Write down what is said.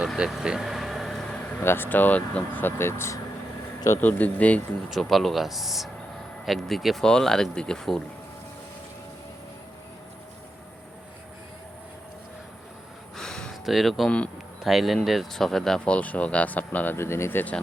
দেখতে, গাছটাও একদম সতেজ, চতুর্দিক দিয়েই কিন্তু চোপালো গাছ, একদিকে ফল আরেকদিকে ফুল। তো এরকম থাইল্যান্ডের সফেদা ফলসহ গাছ আপনারা যদি নিতে চান।